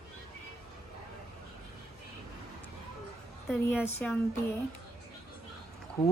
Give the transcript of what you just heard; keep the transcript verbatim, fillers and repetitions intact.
तर ही अशी अंगठी आहे. खूप.